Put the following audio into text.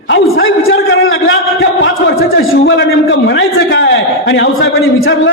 आऊसाहेब विचार करायला लागला, या 5 वर्षाच्या शिवबाला नेमकं म्हणायचं काय? आणि आऊसाहेबांनी विचारलं.